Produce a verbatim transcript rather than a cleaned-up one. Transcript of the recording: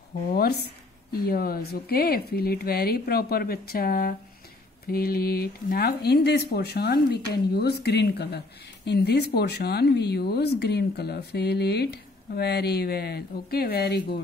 Horse ears. Okay, fill it very proper, bacha. Fill it. Now in this portion we can use green color. In this portion we use green color. Fill it very well. Okay, very good.